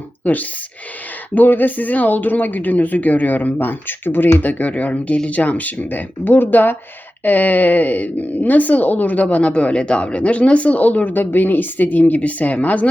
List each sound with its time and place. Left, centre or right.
0.3 s speech: left
4.5 s speech: left
5.4 s speech: left
9.2 s speech: left